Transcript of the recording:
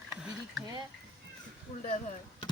বিড়ি খেয়ে উল্টে হয়।